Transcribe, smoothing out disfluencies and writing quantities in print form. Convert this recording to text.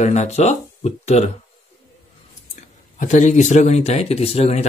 समीकरणाचं उत्तर. आता जे तिसरं गणित आहे ते तिसरं गणित.